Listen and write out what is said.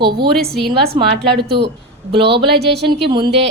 కొవ్వూరి శ్రీనివాస్ మాట్లాడుతూ గ్లోబలైజేషన్కి ముందే.